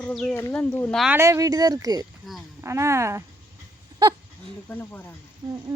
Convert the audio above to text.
எல்லாம் இந்த நாலே வீடு தான் இருக்குது. ஆனால் கொண்டு போகிறாங்க.